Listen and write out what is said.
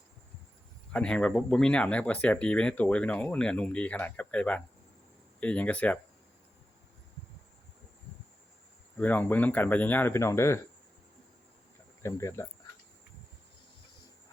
คันแห้งแบบบ่มีน้ำนะครับก็แซ่บดีไปในตัวเลยพี่น้องโอ้เนื้อนุ่มดีขนาดครับไก่บ้าน เฮ็ดหยังก็แซ่บ พี่น้องเบิ่งนำกันไปยาวๆเลยพี่น้องเด้อ เริ่มเดือดแล้ว